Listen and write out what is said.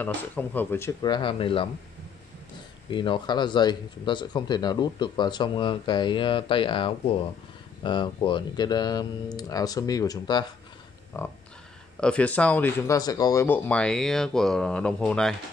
Nó sẽ không hợp với chiếc Graham này lắm vì nó khá là dày, chúng ta sẽ không thể nào đút được vào trong cái tay áo của những cái áo sơ mi của chúng ta. Đó. Ở phía sau thì chúng ta sẽ có cái bộ máy của đồng hồ này.